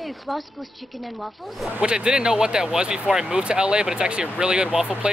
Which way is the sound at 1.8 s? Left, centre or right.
Centre.